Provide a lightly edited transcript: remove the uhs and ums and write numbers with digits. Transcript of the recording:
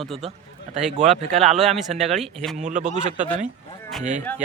होत होतं. आता हे गोळा फेकायला आलोय आम्ही संध्याकाळी. हे मुलं बघू शकता तुम्ही हे.